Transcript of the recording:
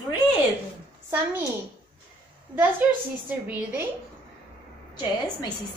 Great. Sammy, does your sister birthday? Yes, my sister.